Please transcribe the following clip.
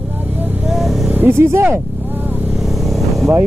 इसी से भाई।